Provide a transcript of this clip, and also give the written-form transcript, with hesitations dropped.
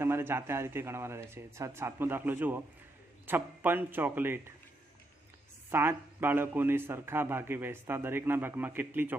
તમારે જાતે આ રીતે ગણવાના રહેશે. સાતમો દાખલો જુઓ. 56 ચોકલેટ સાત બાળકોને સરખા ભાગે વહેંચતા દરેકના ભાગમાં કેટલી ચોકલેટ?